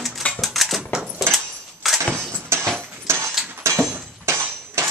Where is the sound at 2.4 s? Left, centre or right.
Right.